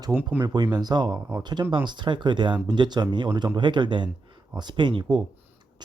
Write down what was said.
좋은 폼을 보이면서 최전방 스트라이커에 대한 문제점이 어느 정도 해결된 스페인이고.